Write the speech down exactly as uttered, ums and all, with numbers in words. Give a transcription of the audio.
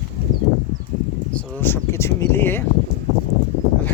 তো সব কিছু মিলিয়ে।